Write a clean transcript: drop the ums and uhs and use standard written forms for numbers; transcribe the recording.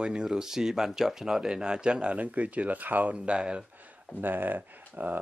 នឹងរុស្ស៊ីបានជាប់ឆ្នោតឯណាអញ្ចឹងអានឹងគឺជាល្ខោនដែលណែ។